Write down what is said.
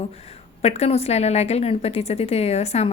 पटकन उचलायला लागेल गणपतीचं तिथे सामान.